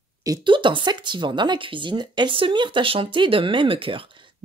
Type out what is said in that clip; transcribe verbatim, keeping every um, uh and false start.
Et tout en s'activant dans la cuisine, elles se mirent à chanter d'un même cœur.